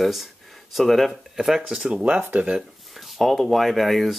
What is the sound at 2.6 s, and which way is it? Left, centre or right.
Speech, centre.